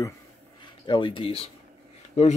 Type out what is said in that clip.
LEDs. Those